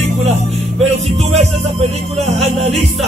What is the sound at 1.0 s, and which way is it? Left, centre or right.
Music, right.